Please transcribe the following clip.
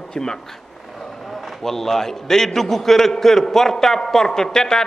Ci Màkk. Wallahi day dugg kër ak kër, porte à porte, tête à.